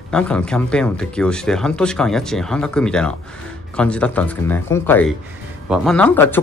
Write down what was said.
なんかのキャンペーンを適用して半年間家賃半額みたいな感じだったんですけどね、今回は、まあなんかちょ